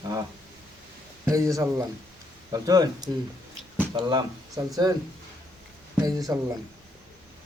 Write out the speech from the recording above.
হ্যাঁ। এই যে চাললাম। চলছুন? হুম। চললাম। চলছেন? এই যে চাললাম।